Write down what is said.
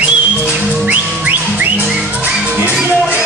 If you're